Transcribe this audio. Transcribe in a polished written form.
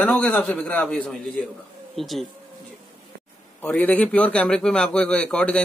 के हिसाब से बिक रहा है, आप ये समझ लीजिए कपड़ा। जी। और ये देखिए प्योर कैमरिक पे मैं आपको एक और डिजाइन।